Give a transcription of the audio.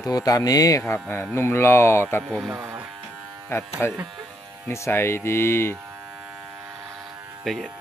โทรตามนี้ครับหนุ่มหล่อตัดผม อัธ นิสัยดี แต่